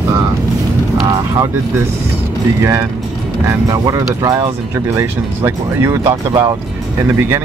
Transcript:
How did this begin, and what are the trials and tribulations? Like you talked about in the beginning.